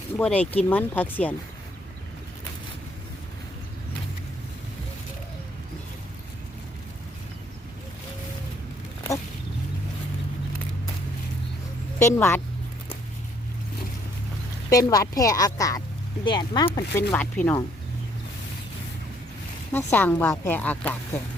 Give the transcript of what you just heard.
บ่ได้กินมันผักเสี้ยน เป็นหวัด เป็นหวัดแพ้อากาศ แดดมาเพิ่นเป็นหวัดพี่น้อง มาสร้างว่าแพ้อากาศแท้